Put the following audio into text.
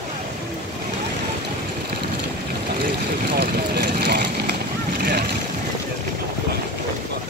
I mean, it's too cars over there. Yeah. Yeah.